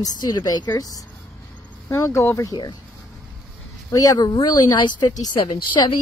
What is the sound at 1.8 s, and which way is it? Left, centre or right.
Speech, left.